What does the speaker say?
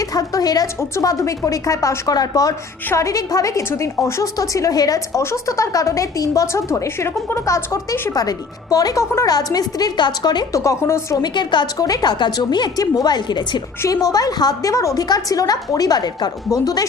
থাকতো হেরাজ। উচ্চ মাধ্যমিক পরীক্ষায় পাশ করার পর শারীরিকভাবে কিছুদিন অসুস্থ ছিল হেরাজ। অসুস্থতার কারণে 3 বছর ধরে সেরকম কোনো কাজ করতেই সে পারেনি। পরে কখনো রাজমিস্ত্রির কাজ করে তো কখনো শ্রমিকের কাজ করে টাকা জমিয়ে একটি মোবাইল কিনেছিল। সেই মোবাইল হাত দেওয়ার অধিকার ছিল না পরিবারের কারো। বন্ধুদের।